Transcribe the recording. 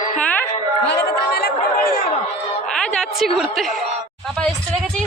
হ্যাঁ, আর যাচ্ছি ঘুরতে। বাবা এসতে দেখেছিস?